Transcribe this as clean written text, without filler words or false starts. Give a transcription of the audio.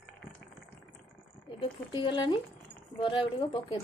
ଏବେ ଫୁଟିଗଲାଣି, ବରା ଗୁଡ଼ିକ ପକେଇ।